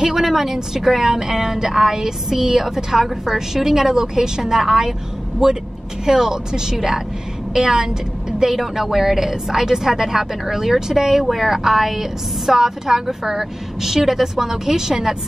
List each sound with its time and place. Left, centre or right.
0.0 s a woman's voice: centre